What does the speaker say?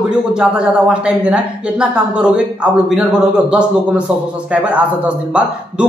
Video को ज्यादा से ज्यादा वॉच टाइम देना है। इतना काम करोगे आप लोग विनर बनोगे और 10 लोगों में 100 सब्सक्राइबर आज से 10 दिन बाद।